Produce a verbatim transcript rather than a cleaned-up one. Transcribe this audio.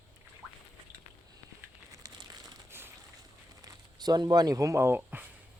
ส่วนบ่อนี่ผมเอา